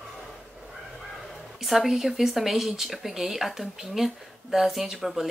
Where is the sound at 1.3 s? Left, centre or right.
Centre.